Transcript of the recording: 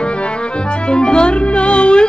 استنظرنا.